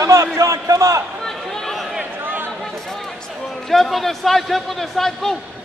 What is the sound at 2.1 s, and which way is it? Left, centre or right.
Chatter, right.